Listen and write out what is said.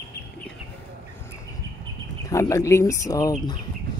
Have a glimpse of